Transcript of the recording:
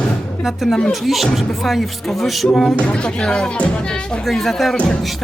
Nad tym namęczyliśmy, żeby fajnie wszystko wyszło, nie tylko te organizatorów, jak to się